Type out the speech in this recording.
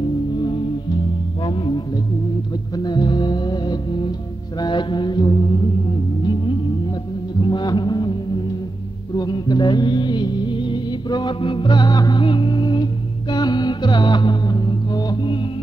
បំភ្លេចថ្វិចភ្នែកស្រែកយំមិត្តខ្មាំង ព្រោះក្តីព្រាត់ប្រាសកម្មក្រាស់ខុស។